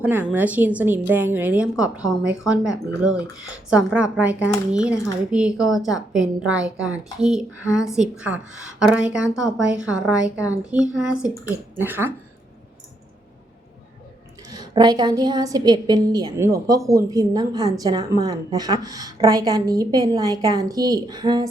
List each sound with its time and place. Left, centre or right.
0.0 s a woman's voice: centre
14.5 s a woman's voice: centre